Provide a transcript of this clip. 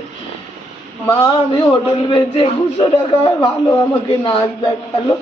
মা, আমি হোটেল পেয়েছি 2100 টাকা, ভালো আমাকে নাচ দেখালো।